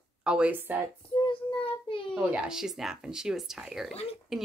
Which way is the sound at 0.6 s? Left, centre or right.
Right.